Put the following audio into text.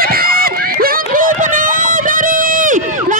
Yang penuh dari.